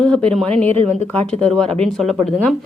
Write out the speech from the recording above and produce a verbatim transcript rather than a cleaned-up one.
முருகப்பெருமானை நேரில் வந்து காட்சி தருவார் அப்படின்னு சொல்லப்படுதுங்க.